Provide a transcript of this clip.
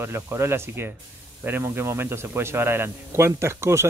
Los Corolas, así que veremos en qué momento se puede llevar adelante. ¿Cuántas cosas?